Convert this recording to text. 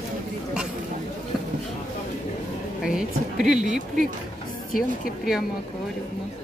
А эти прилипли к стенке прямо аквариума.